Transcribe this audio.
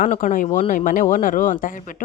ನಾನು ಕಣೋ ಈ ಮನೆ ಓನರು ಅಂತ ಹೇಳ್ಬಿಟ್ಟು.